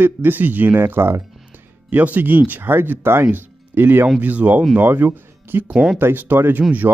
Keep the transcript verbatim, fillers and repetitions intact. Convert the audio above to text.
Decidir, né, claro. E é o seguinte, Hard Times, ele é um visual novel que conta a história de um jovem.